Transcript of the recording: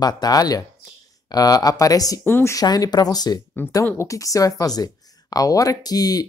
Batalha, aparece um Shiny para você. Então, o que que você vai fazer? A hora que